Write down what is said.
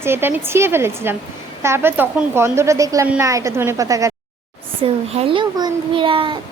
এটা আমি ছিঁড়ে ফেলেছিলাম, তারপর তখন গন্ধটা দেখলাম না এটা ধনেপাতা গাছ। সো হ্যালো বন্ধুরা,